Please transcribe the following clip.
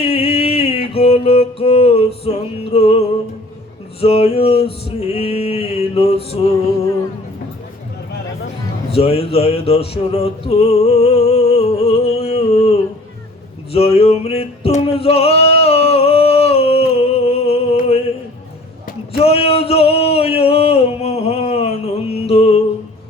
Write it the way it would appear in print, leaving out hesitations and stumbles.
Golok Chandra Joy Shri Lochan. Joy Joy Dasharath Joy Mrityunjay Joy Joy Mahananda.